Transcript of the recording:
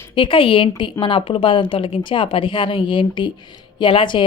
ఇక ఏంటి మన అప్పుల బాధను తొలగించి ఆ పరిహారం ఏంటి, ఎలా చేయాలి?